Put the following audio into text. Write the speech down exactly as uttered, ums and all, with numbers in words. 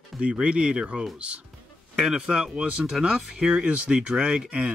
The radiator hose. And if that wasn't enough, here is the drag end.